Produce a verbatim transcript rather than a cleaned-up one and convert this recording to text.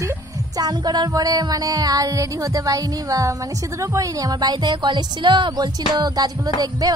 চান করার পরে মানে আর রেডি হতে পারিনি বা মানে সিঁদুরও পরিনি। আমার বাড়ি থেকে কলেজ ছিল, বলছিল গাছগুলো দেখবে।